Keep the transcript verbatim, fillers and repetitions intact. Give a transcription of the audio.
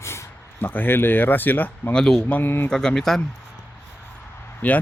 Nakahilera sila, mga lumang kagamitan. Yan.